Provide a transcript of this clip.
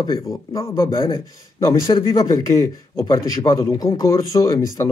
Sapevo. No, va bene. No, mi serviva perché ho partecipato ad un concorso e mi stanno